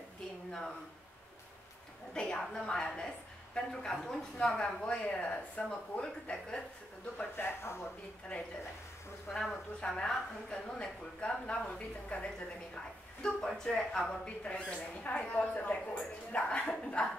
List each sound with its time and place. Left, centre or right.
2.1 s a woman's voice: centre
7.2 s speech: left
7.6 s speech: left
9.3 s a woman's voice: centre; by 12.3 s left
13.2 s a woman's voice: centre